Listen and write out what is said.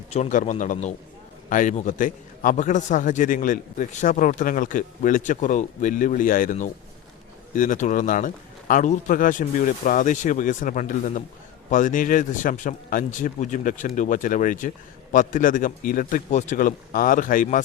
Switch on കർമ്മം നടന്നു. അഴിമുഖത്തെ അപകട സാഹചര്യങ്ങളിൽ രക്ഷാപ്രവർത്തനങ്ങൾക്ക് വെളിച്ചക്കുറവ് വെല്ലുവിളിയായിരുന്നു. ഇതിനെ തുടർന്നാണ് അടൂർ പ്രകാശ് എംപിയുടെ പ്രാദേശിക വികസന ഫണ്ടിൽ നിന്നും 17.50 ലക്ഷം രൂപ ചെലവഴിച്ച് 10-ലധികം ഇലക്ട്രിക് പോസ്റ്റുകളും 6 ഹൈമാസ്റ്റ്.